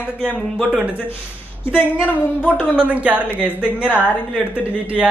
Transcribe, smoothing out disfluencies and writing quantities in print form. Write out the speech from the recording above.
ഞാൻ മുമ്പോട്ട് കൊണ്ടുവച്ച് ഇതെങ്ങനെ മുമ്പോട്ട് കൊണ്ടുവന്ന് എനിക്കറിയില്ല ഗൈസ്. ഇതെങ്ങനെ ആരെങ്കിലും എടുത്ത് ഡിലീറ്റ് ചെയ്യുക.